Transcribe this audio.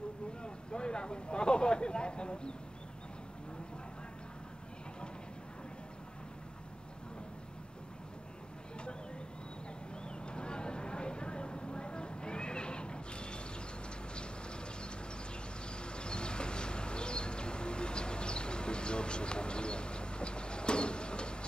Good job, so.